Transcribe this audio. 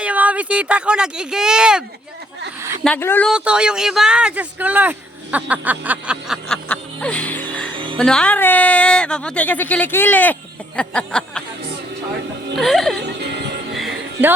Yung mga bisita ko nag-igib. Nagluluto yung iba. Diyos ko Lord. Kunwari, maputi kasi kilikili. No.